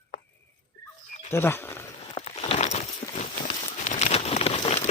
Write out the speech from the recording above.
Tara.